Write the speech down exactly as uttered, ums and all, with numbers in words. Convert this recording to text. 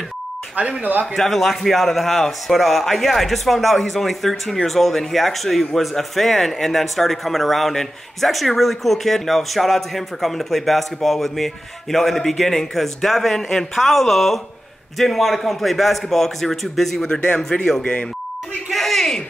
I didn't mean to lock it. Devin locked me out of the house. But uh, I, yeah, I just found out he's only thirteen years old, and he actually was a fan and then started coming around, and he's actually a really cool kid. You know, shout out to him for coming to play basketball with me, you know, in the beginning, because Devin and Paolo didn't want to come play basketball because they were too busy with their damn video game. We came!